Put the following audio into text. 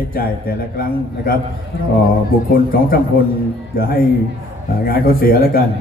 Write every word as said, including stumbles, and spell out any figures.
จ่ายแต่ละครั้งนะครับ บุคคลสองสามคนอย่าให้ งานเขาเสียแล้วกัน